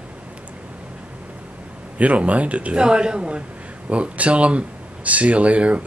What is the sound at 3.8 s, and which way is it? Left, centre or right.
Speech, right.